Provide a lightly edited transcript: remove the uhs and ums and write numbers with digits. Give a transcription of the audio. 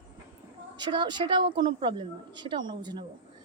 সেটাও কোনো প্রবলেম নয়, সেটাও আমরা বুঝে নেবো।